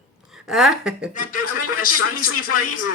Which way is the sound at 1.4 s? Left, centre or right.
Left.